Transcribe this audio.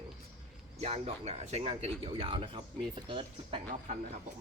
ยางดอกหนาใช้งานกันอีกยาวๆนะครับ มีสเกิร์ตชุดแต่งรอบคันนะครับผม